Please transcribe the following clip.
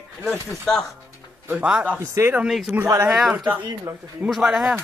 Leucht das Dach. Leucht das Dach. Ich seh doch nichts, du musst weiter her. Leucht auf ihn, leucht auf ihn. Du musst weiter her.